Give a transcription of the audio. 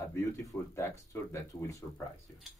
A beautiful texture that will surprise you.